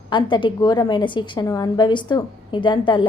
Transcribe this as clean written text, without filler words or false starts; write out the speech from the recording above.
అంతటి ఘోరమైన శిక్షను అనుభవిస్తూ ఇదంతా.